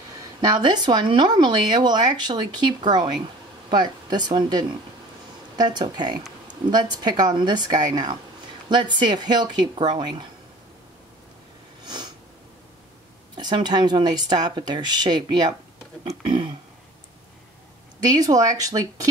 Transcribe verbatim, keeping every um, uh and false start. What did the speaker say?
Now this one, normally it will actually keep growing, but this one didn't. That's okay. Let's pick on this guy now. Let's see if he'll keep growing. Sometimes when they stop at their shape, yep. These will actually keep.